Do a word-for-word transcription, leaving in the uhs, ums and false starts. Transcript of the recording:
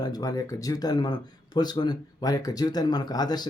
వారి యొక్క జీవితాన్ని మనం పోల్చుకొని వారి యొక్క జీవితాన్ని మనకు ఆదర్శ.